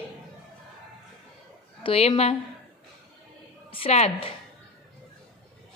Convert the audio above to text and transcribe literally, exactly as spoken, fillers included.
તો એમાં શ્રાદ્ધ.